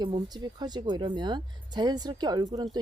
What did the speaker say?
몸집이 커지고 이러면 자연스럽게 얼굴은 또